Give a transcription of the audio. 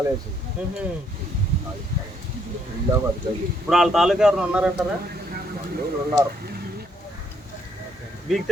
వేసింది. ఇప్పుడు వాళ్ళ తాలూకా ఎవరైనా ఉన్నారంటారా? బంధువులు ఉన్నారు. మీకు.